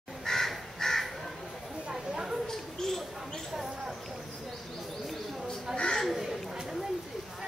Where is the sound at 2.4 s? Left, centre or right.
Centre.